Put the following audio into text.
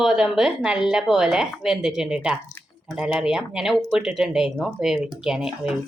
ഗോതമ്പ് നല്ല പോലെ വെന്തിട്ടുണ്ട് കേട്ടോ. കണ്ടാലറിയാം. ഞാൻ ഉപ്പിട്ടിട്ടുണ്ടായിരുന്നു വേവിക്കാൻ.